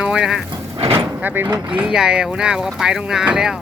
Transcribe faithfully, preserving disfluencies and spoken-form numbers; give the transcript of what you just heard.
น้อยนะฮะ ถ้าเป็นมุ้งกีใหญ่หัวหน้าบอกว่าไปต้องนานแล้ว